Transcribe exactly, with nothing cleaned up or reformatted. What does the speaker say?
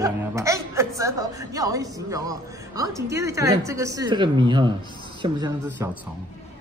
哎，舌头，你好会形容哦。好，紧接着下来这个是这个米哈，像不像一只小虫？